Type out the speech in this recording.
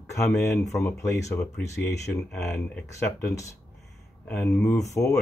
Come in from a place of appreciation and acceptance and move forward.